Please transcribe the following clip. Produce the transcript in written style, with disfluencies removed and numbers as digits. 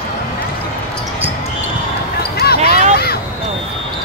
Help! Oh.